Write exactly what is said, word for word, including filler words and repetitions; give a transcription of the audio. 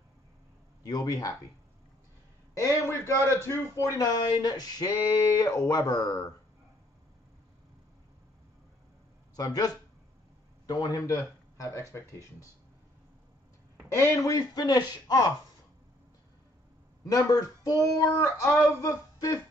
You'll be happy. And we've got a two forty-nine Shea Weber. So I'm just don't want him to have expectations. And we finish off numbered four of fifty.